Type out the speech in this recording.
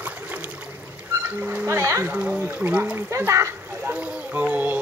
過嚟啊！張達。